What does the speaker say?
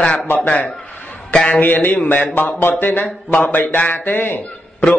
ប្រាប់បុត្រដែរ ការងារនេះមិនមែនបោះបុត្រទេណា បោះបិតាទេ ព្រោះ